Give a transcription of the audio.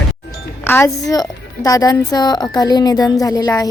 आज दादांचं अकाली निधन झालेलं आहे.